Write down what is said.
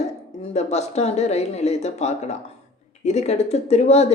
இந்த bus stand ரயில் நிலையத்தை பார்க்கலாம். இதுக்கடுத்து திருவாதிரை.